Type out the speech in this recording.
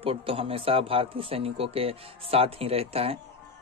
तो हमेशा भारतीय सैनिकों के साथ ही रहता है।